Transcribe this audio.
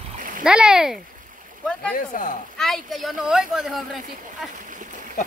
Dale. ¿Cuál canto? Esa. Ay, que yo no oigo, dijo Francisco.